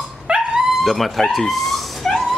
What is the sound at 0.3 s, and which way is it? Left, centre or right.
Dog, right.